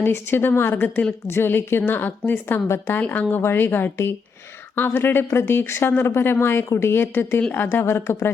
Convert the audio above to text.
നിശ്ചിത മാർഗത്തിൽ ജ്വലിക്കുന്ന അഗ്നിസ്തംഭത്താൽ അങ്ങ് വഴികാട്ടി. അവരുടെ പ്രതീക്ഷാനിർഭരമായ കുടിയേറ്റത്തിൽ അതവർക്ക്.